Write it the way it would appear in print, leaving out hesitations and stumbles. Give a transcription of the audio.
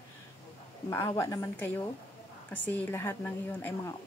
Maawa naman kayo kasi lahat ng iyon ay mga